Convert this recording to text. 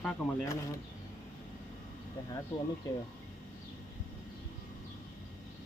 ปลั๊กออกมาแล้วนะครับ แต่หาตัวไม่เจอ